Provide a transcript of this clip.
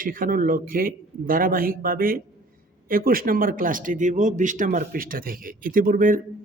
শেখানোর লক্ষ্যে ধারাবাহিকভাবে 21 নম্বর ক্লাসটি দিব 20 নম্বর পৃষ্ঠা থেকে। ইতিপূর্বের